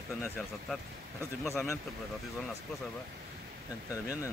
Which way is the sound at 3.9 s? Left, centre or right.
Centre.